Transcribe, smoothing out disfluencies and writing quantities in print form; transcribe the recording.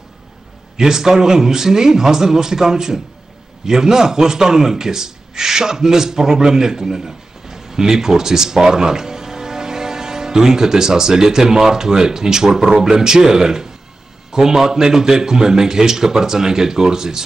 Ես կարող եմ Լուսինեին հանձնել ոստիկանություն։ Եվ նա, խոստանում եմ քեզ, շատ մեծ պրոբլեմներ կունենա։ Մի փորձի սպառնալ։ Դու ինքդ ես ասել, եթե մարդու հետ ինչ-որ պրոբլեմ չի եղել, քո մատնելու դեպքում էլ մենք հեշտ կպրծնենք այդ գործից։